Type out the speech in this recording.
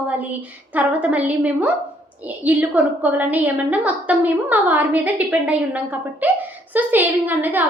తర్వాత మళ్ళీ మేము ఇల్లు కొనుక్కోవాలన్నా ఏమన్నా మొత్తం మేము మా వారి మీద డిపెండ్ అయ్యి ఉన్నాం కాబట్టి సో సేవింగ్ అన్నది.